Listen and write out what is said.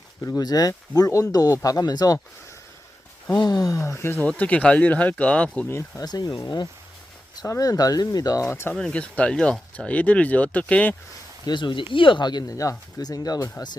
그리고 이제 물 온도 봐가면서 계속 어떻게 관리를 할까 고민하세요. 참외는 달립니다. 참외는 계속 달려. 자, 얘들을 이제 어떻게 계속 이제 이어가겠느냐 그 생각을 하세요.